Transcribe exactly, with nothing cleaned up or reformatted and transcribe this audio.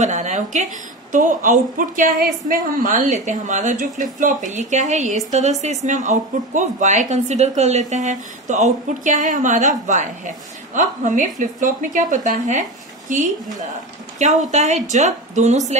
बनाना है। ओके, तो आउटपुट क्या है इसमें हम मान लेते हैं हमारा जो फ्लिप फ्लॉप है ये क्या है, ये इस तरह से इसमें हम आउटपुट को y consider कर लेते हैं। तो आउटपुट क्या है हमारा y है। अब हमें फ्लिप फ्लॉप में क्या पता है कि क्या होता है जब दोनों।